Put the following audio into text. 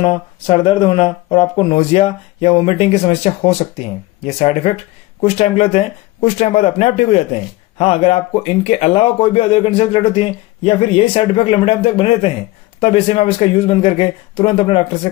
होना, सर दर्द होना और आपको नोजिया या वोमिटिंग की समस्या हो सकती है। ये साइड इफेक्ट कुछ टाइम के लिए होते हैं, कुछ टाइम बाद अपने आप ठीक हो जाते हैं। हाँ, अगर आपको इनके अलावा कोई भी other condition create होती है या फिर यही साइड इफेक्ट लंबे टाइम तक बने रहते हैं, तब ऐसे में आप इसका यूज बंद करके तुरंत अपने डॉक्टर से।